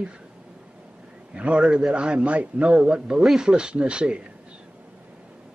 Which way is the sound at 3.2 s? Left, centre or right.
Centre.